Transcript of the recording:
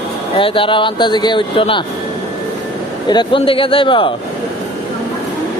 এই দাঁড়াও, আন্তাজে গিয়ে উঠতো না। এটা কোন দিকে যাইব?